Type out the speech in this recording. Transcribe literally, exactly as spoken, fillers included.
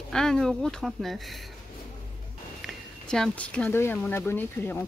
un euro trente-neuf. Tiens, un petit clin d'œil à mon abonné que j'ai rencontré.